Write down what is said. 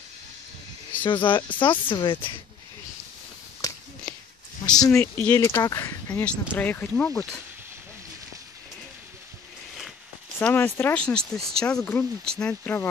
Все засасывает. Машины еле как, конечно, проехать могут. Самое страшное, что сейчас грунт начинает проваливаться.